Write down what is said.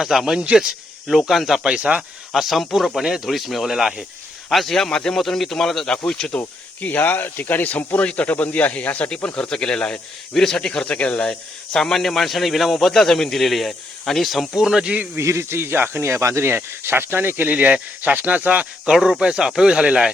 म्हणजेच लोकांचा पैसा हा संपूर्णपणे धुळीस मिळवलेला आहे. आज या माध्यमातून मी तुम्हाला दाखवू इच्छितो की ह्या ठिकाणी संपूर्ण जी तटबंदी आहे ह्यासाठी पण खर्च केलेला आहे, विहिरीसाठी खर्च केलेला आहे, सामान्य माणसाने विनामोबदला जमीन दिलेली आहे आणि संपूर्ण जी विहिरीची जी आखणी आहे, बांधणी आहे, शासनाने केलेली आहे. शासनाचा करोडो रुपयाचा अपव्यय झालेला आहे.